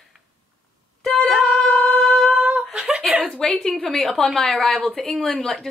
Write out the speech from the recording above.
Ta-da! It was waiting for me upon my arrival to England, like just